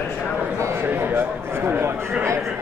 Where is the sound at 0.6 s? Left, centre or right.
Right.